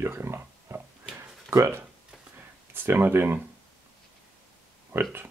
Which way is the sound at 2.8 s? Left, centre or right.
Right.